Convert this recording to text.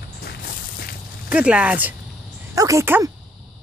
Good lad. Okay, come.